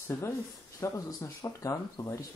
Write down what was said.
12. Ich glaube, das ist eine Shotgun, soweit ich